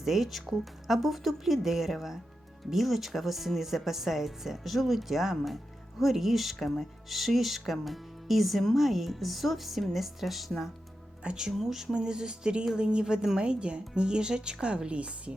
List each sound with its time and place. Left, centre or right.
0.0 s speech: centre
11.2 s a woman's voice: centre